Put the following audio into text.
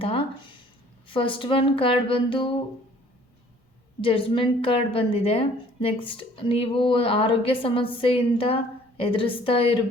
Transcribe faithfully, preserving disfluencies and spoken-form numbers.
First one card ಬಂದು judgment card ಬಂದಿದೆ. Next ನೀವು ಆರೋಗ್ಯ ಸಮಸ್ಯೆಯಿಂದ ಎದುರಿಸ್ತಾ ಇರ್.